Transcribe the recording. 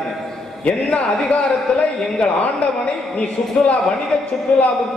என்ன அதிகாரத்துல எங்கள் ஆண்டவனை நீ சுற்றுலா, வணிக சுற்றுலாவுக்கு